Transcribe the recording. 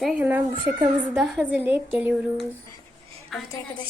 Hemen bu şakamızı da hazırlayıp geliyoruz. Evet arkadaşlar.